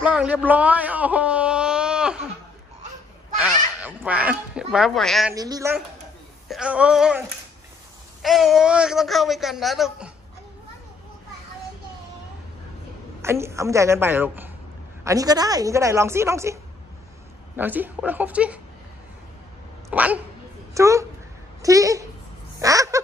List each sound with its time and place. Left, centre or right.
0.0 s speech: centre
3.3 s speech: centre
5.3 s a woman's voice: centre
13.2 s a woman's voice: centre
17.6 s speech: centre
19.9 s a woman's voice: centre